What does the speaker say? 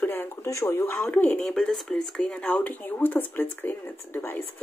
Today I am going to show you how to enable the split screen and how to use the split screen in its device.